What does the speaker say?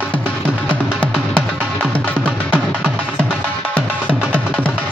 (no speech)